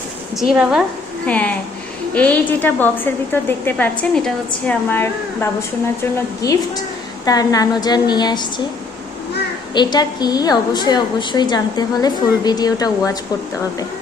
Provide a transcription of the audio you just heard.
জি বাবা, হ্যাঁ, এই যেটা বক্সের ভিতর দেখতে পাচ্ছেন এটা হচ্ছে আমার বাবু সোনার জন্য গিফট, তার নানুজান নিয়ে আসছে। এটা কি অবশ্যই অবশ্যই জানতে হলে ফুল ভিডিওটা ওয়াচ করতে হবে।